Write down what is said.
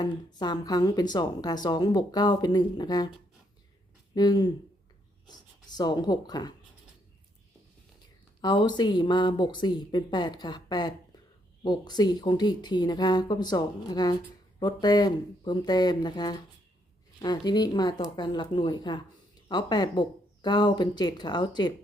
3 ครั้งเป็น2ค่ะ2บวก9เป็น1นะคะ1 2 6ค่ะ เอา4มาบวก4เป็น8ค่ะ8บวก4คงที่อีกทีนะคะ ก็เป็น2นะคะลดแต้มเพิ่มแต้มนะคะ ทีนี้มาต่อกันหลักหน่วยค่ะ เอา8บวก9เป็น7ค่ะ เอา7